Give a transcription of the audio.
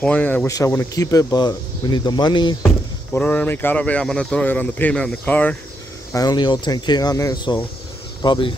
Point. I wish I wouldn't keep it, but we need the money. Whatever I make out of it, I'm gonna throw it on the payment on the car. I only owe 10K on it, so probably.